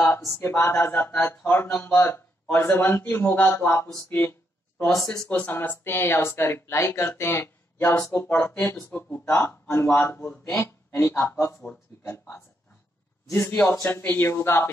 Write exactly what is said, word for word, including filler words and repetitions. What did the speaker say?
इसके बाद आ जाता है थर्ड नंबर, और जब अंतिम होगा तो आप उसके प्रोसेस को समझते हैं या उसका रिप्लाई करते हैं या उसको पढ़ते हैं तो उसको कूटा अनुवाद बोलते हैं, यानी आपका फोर्थ विकल्प आ जाता है। जिस भी ऑप्शन पे ये होगा आप।